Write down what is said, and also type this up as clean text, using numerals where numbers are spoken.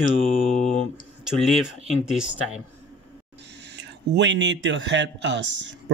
To live in this time. We need to help us.